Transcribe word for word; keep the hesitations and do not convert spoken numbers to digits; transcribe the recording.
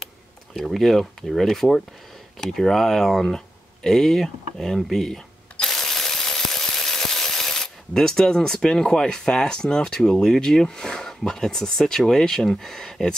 Here we go. You ready for it? Keep your eye on A and B. This doesn't spin quite fast enough to elude you, but it's a situation. It's